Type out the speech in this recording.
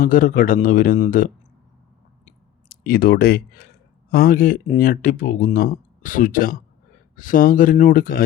സാഗർ കടന്നു വരുന്നത്. ഇതോടെ ആകെ ഞെട്ടിപ്പോകുന്ന സുജ സാഗറിനോട്.